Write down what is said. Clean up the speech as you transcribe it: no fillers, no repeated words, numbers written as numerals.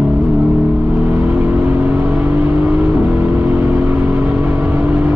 (no speech)